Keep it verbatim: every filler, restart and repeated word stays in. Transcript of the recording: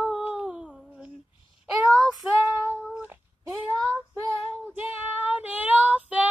It all fell, it all fell down, it all fell.